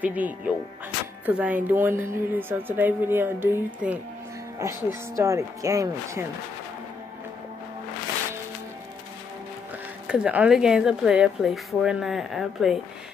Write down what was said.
Video, cause I ain't doing nothing. So today's video, do you think I should start a gaming channel? Cause the only games I play Fortnite, I play